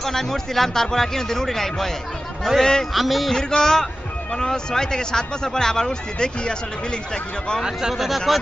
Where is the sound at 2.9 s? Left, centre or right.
Centre.